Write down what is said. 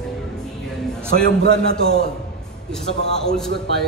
So yung brand na to, isa sa mga old school.